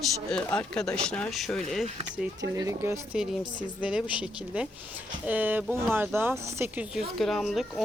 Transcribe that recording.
Arkadaşlar şöyle zeytinleri göstereyim sizlere bu şekilde. Bunlar da 800 gramlık.